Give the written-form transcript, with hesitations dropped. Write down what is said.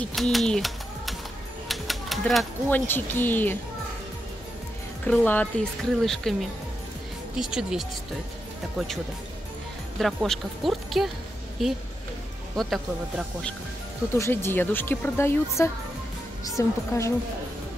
Такие дракончики крылатые с крылышками. 1200 стоит такое чудо. Дракошка в куртке и вот такой вот дракошка. Тут уже дедушки продаются. Сейчас я вам покажу.